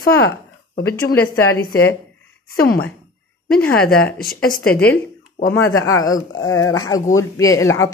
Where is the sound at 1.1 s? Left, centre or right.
Centre.